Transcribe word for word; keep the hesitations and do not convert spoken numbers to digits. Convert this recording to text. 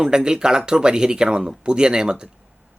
ഉണ്ടെങ്കിൽ കളക്ടർ പരിഹരിക്കണമെന്നും പുതിയ നിയമത്തിൽ.